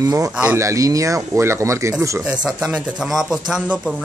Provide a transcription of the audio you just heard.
En la línea o en la comarca incluso. Exactamente, estamos apostando por una